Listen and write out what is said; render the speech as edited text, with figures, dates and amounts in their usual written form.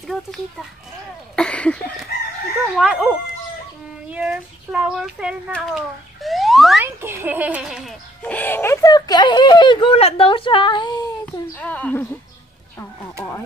Go to Tita. You don't want? Oh, your flower fell na, oh. Monkey! It's okay. Gulat daw siya. Oh.